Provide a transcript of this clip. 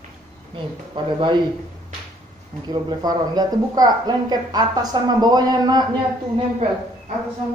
Nih, pada bayi ankyloblepharon nggak terbuka, lengket atas sama bawahnya, naknya tuh nempel atas sama.